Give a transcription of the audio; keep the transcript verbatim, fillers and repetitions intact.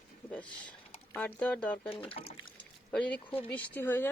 ব্যাস, আর দেওয়ার দরকার নেই। এবার যদি খুব বৃষ্টি হয়ে যায়।